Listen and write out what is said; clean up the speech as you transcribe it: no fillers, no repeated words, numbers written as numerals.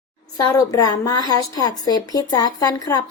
สรุปดราม่า#save พี่แจ๊คแฟนคลับ